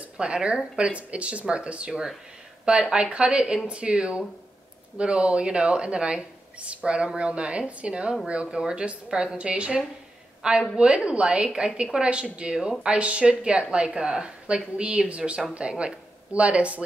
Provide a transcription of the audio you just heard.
Platter, but it's just Martha Stewart. But I cut it into little, you know, and then I spread them real nice, you know, real gorgeous presentation. I would like, I think what I should do, I should get like leaves or something, like lettuce.